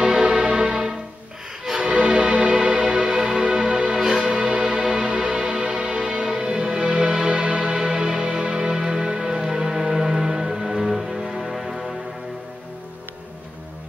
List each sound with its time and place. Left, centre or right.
0.0 s music: right
2.8 s music: centre; by 7.7 s right
7.7 s music: right; by 11.9 s centre